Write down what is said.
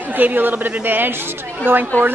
Gave you a little bit of advantage going forward.